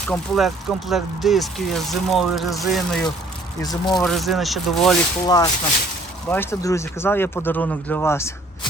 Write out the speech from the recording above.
Комплект дисків є з зимовою резиною. І зимова резина ще доволі класна. Бачите, друзі, казав я подарунок для вас.